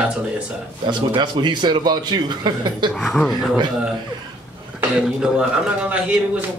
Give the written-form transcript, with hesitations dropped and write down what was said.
On the inside. That's what he said about you. You know, and you know what? I'm not gonna lie, he hit me with some.